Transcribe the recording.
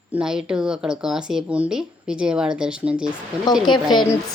Night అక్కడ కాసేపు ఉండి విజయవాడ దర్శనం చేసుకొని. Okay friends.